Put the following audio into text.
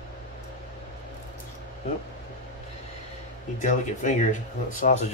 Oh, you delicate fingers. That sausage.